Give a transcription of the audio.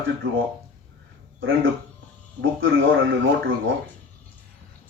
வச்சுட்ருக்கோம். ரெண்டு புக்கு இருக்கும், ரெண்டு நோட் இருக்கும்.